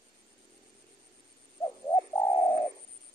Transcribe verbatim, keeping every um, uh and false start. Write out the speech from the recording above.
(no speech)